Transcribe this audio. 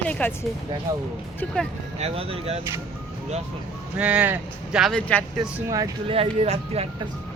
Lake আছে। দেখাবো। চুপ কর। একবার তো গেলে ঘুরে আসুন। হ্যাঁ, যাবে 4টের সময়, চলে আসবে রাত্রি 8টার।